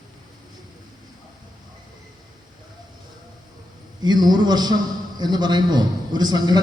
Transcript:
ഈ 100 വർഷം എന്ന് പറയുമ്പോൾ ഒരു സംഘടന.